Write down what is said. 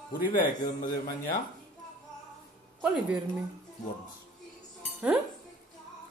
Pure i vecchi non mi devo mangiare. Quali vermi? Worms. Eh?